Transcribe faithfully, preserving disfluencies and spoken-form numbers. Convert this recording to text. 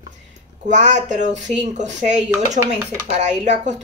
cuatro, cinco, seis, ocho meses para irlo acostumbrando.